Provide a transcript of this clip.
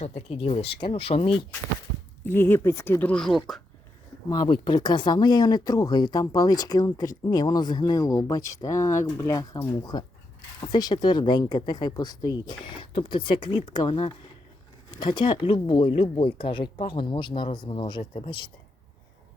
Такі ділишки. Ну що, мій єгипетський дружок, мабуть, приказав. Ну, я його не трогаю, там палички, ні, воно згнило, бачите, ах, бляха-муха. Це ще тверденьке, те хай постоїть. Тобто ця квітка, вона. Хоча любой, кажуть, пагон можна розмножити, бачите?